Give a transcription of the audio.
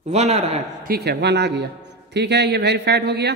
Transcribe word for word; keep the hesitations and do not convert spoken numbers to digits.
One आ रहा है, ठीक है, वन आ गया, ठीक है, ये वेरीफाइड हो गया।